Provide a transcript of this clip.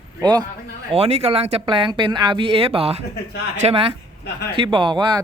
โอ้อ๋อนี่กำลังจะแปลงเป็น RVF เหรอ ใช่ ใช่ไหม ใช่ ที่บอกว่า